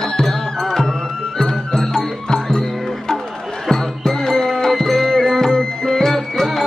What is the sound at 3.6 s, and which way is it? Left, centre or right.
Music, centre.